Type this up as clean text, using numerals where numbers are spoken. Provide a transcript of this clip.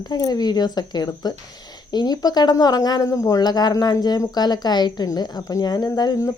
അങ്ങനെ വീഡിയോസൊക്കെ എടുത്ത് ഇനിയിപ്പോൾ കിടന്നുറങ്ങാനൊന്നും പോണില്ല, കാരണം 5:45 ആയിട്ടുണ്ട്. അപ്പോൾ ഞാൻ എന്തായാലും ഇന്ന്.